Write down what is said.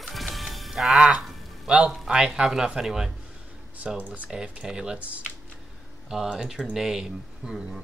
Ah! Well, I have enough anyway. So let's AFK. Let's enter name.